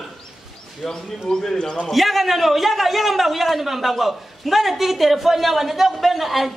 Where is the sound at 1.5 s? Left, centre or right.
Centre.